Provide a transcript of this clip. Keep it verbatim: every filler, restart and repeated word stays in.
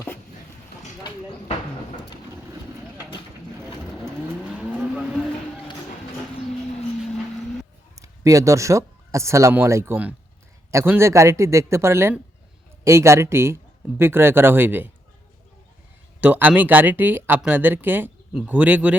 প্রিয় দর্শক, আসসালামু আলাইকুম। এখন যে গাড়িটি দেখতে পারলেন, এই গাড়িটি বিক্রয় করা হইবে। তো আমি গাড়িটি আপনাদেরকে ঘুরে ঘুরে।